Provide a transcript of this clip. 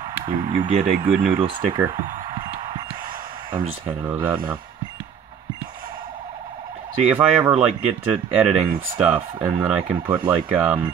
You get a GoodNoodle sticker. I'm just handing those out now. See, if I ever, like, get to editing stuff, and then I can put, like,